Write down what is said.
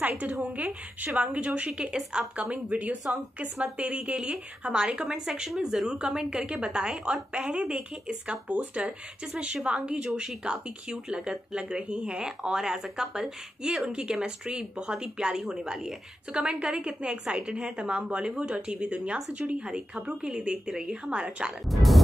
Excited होंगे शिवांगी जोशी के इस upcoming video song किस्मत तेरी के लिए? हमारे कमेंट सेक्शन में ज़रूर कमेंट करके बताएं। और पहले देखें इसका पोस्टर जिसमें शिवांगी जोशी काफ़ी क्यूट लग रही हैं और as a couple ये उनकी केमिस्ट्री बहुत ही प्यारी होने वाली है। सो कमेंट करें कितने एक्साइटेड हैं। तमाम बॉलीवुड और टीवी दुनिया से जुड़ी हर एक खबरों के लिए देखते रहिए हमारा चैनल।